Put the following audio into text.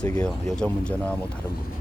세게요. 여자 문제나 뭐 다른 거.